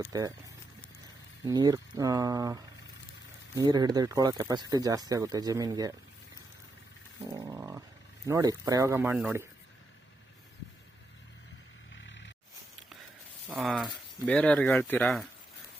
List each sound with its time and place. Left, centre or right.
0.1 s speech: centre
1.5 s speech: centre
7.3 s a sound: centre
8.3 s speech: centre
11.9 s a sound: left
13.5 s speech: centre